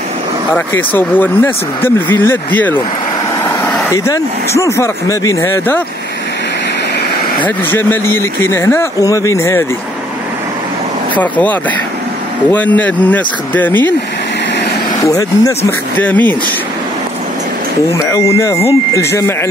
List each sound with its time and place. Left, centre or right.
0.6 s speech: left
3.9 s speech: left
7.4 s speech: left
9.0 s speech: left
11.1 s speech: centre
15.0 s speech: left
16.0 s speech: left
17.9 s speech: left